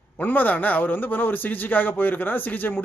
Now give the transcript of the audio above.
உண்மைதானே? அவர் வந்து ஒரு சிகிச்சைக்காக போயிருக்கிறார், சிகிச்சை.